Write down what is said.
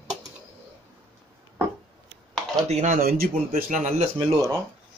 பார்த்தீங்கன்னா அந்த இஞ்சி பூண்டு பேஸ்ட்லாம் நல்ல ஸ்மெல் வரும்.